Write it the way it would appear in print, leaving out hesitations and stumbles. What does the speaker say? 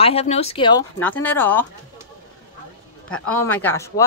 I have no skill, nothing at all. But oh my gosh, what